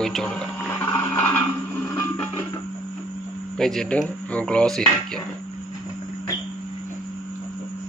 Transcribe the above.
ഒഴിച്ച് കൊടുക്കാം. വെച്ചിട്ട് ക്ലോസ് ചെയ്ത് വയ്ക്കുക.